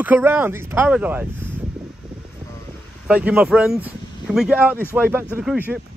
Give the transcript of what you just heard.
Look around, it's paradise. Thank you, my friend. Can we get out this way back to the cruise ship?